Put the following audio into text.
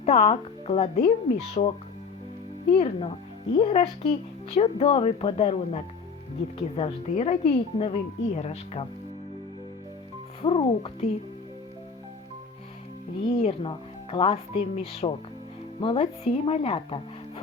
Так, клади в мішок. Вірно, іграшки — чудовий подарунок. Дітки завжди радіють новим іграшкам. Фрукти. Вірно, класти в мішок. Молодці, малята.